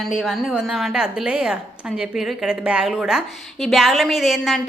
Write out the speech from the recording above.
అండి ఇవన్నీ కొందామంటే అద్దులే అని చెప్పారు. ఇక్కడైతే బ్యాగులు కూడా, ఈ బ్యాగుల మీద ఏంటంటే.